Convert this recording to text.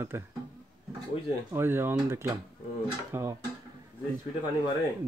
ওই যে অন দেখলাম। যে স্পিডে পানি মারে।